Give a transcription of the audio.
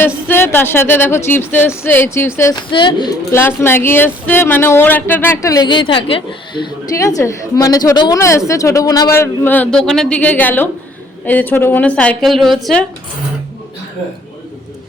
এসছে, তার সাথে দেখো চিপস এসছে, এই চিপস এসছে, প্লাস ম্যাগি এসছে, মানে ওর একটা না একটা লেগেই থাকে, ঠিক আছে। মানে ছোটো বোনও এসছে, ছোটো বোন আবার দোকানের দিকে গেল। এই যে ছোটো বোনের সাইকেল রয়েছে।